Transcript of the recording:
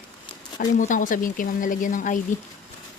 Kalimutan ko sabihin kay ma'am na lagyan ng ID.